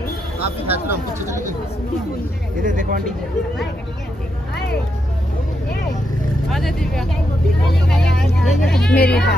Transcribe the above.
आप ही खींच लो, पीछे चले गए। इधर देखो आंटी। मेरी।